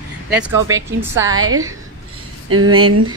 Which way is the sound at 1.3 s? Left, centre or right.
Right.